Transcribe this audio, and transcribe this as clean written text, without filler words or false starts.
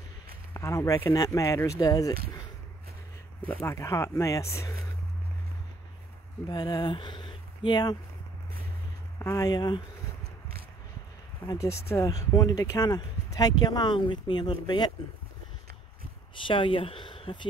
I don't reckon that matters, does it? Look like a hot mess. But yeah, I just wanted to kind of take you along with me a little bit and show you a few.